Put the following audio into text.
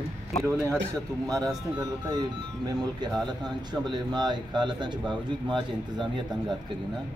اے ڈولیں حدشہ تو ما راستیں گل بتا، اے مئے ملک ءِ حالت انچو، بلے ما اے حالتاں چہ باوجود ما چہ انتظامیہ تنگ آتکگیں نا۔